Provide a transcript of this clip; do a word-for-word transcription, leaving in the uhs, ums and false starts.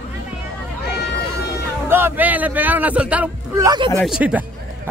Dos veces le pegaron, la soltaron. A la bichita.